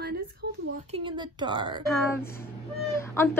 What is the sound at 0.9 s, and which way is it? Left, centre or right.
Speech, centre.